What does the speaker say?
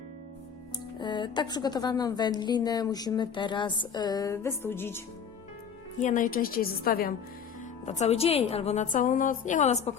Tak przygotowaną wędlinę musimy teraz wystudzić. Ja najczęściej zostawiam na cały dzień albo na całą noc. Niech ona spokojnie.